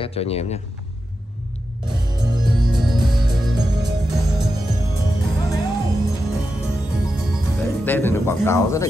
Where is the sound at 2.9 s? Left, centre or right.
Centre.